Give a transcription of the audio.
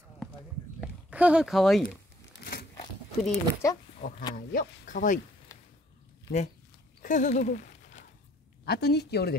かわいいよ。クリームちゃん、おはよう。かわいい。ね。あと2匹おるで。